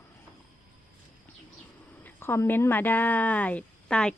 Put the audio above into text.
คอมเมนต์มาได้ใต้